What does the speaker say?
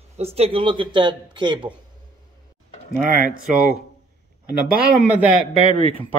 Let's take a look at that cable. All right, so on the bottom of that battery compartment,